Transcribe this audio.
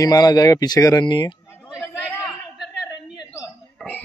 नहीं माना जाएगा, पीछे का रन नहीं है।